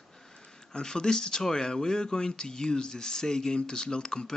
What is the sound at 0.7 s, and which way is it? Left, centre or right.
Speech, centre.